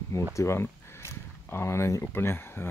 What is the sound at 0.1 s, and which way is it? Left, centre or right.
Speech, left.